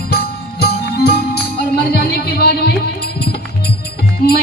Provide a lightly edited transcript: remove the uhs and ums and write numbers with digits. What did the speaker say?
और मर जाने के बाद में।